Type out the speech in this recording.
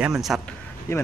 Mình sạch. Với mình.